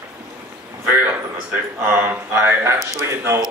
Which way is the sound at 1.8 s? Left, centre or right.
Right.